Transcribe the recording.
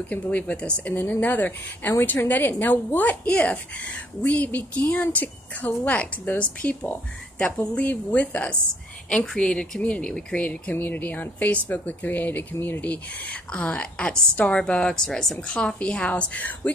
Can believe with us, and then another, and we turned that in. Now, what if we began to collect those people that believe with us and created community? We created community on Facebook. We created community at Starbucks or at some coffee house. We